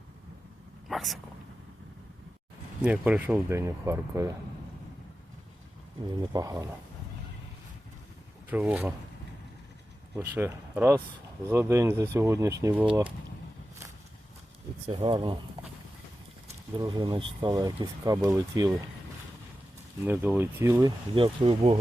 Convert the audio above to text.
Максику. Як пройшов день у Харкові. Ну, непогано. Тривога лише раз за день за сьогоднішній була. І це гарно. Дружина читала, якісь каби летіли. Не долетіли, дякую Богу.